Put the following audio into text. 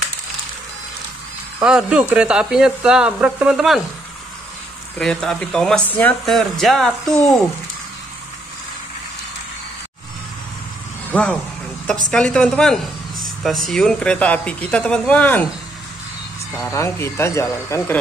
Aduh, kereta apinya tabrak teman-teman. Kereta api Thomasnya terjatuh. Wow, mantap sekali teman-teman. Stasiun kereta api kita teman-teman. Sekarang kita jalankan kereta.